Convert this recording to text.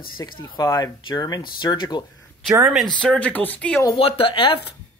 65 German surgical steel. What the F?